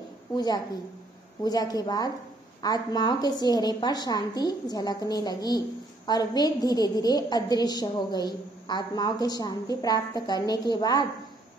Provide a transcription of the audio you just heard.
पूजा की। पूजा के बाद आत्माओं के चेहरे पर शांति झलकने लगी और वे धीरे धीरे अदृश्य हो गई। आत्माओं के शांति प्राप्त करने के बाद।